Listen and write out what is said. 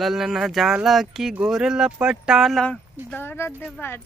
ललना जाला की गोर लपटाला। दर्द बा।